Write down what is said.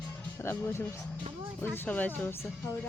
আর আব্বু এসে পড়ছে, ওই যে সবাই এসে পড়ছে।